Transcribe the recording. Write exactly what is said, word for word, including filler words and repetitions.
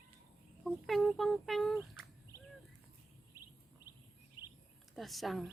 ป้องแป้งป้องแป้ง ตาสั่ง